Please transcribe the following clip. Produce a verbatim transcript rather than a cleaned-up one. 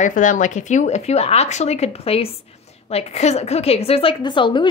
For them. Like if you if you actually could place, like, cause okay, cause there's like this illusion.